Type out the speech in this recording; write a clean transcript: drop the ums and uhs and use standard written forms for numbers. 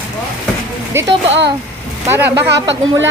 Dito ba oh. Para baka pag umulan.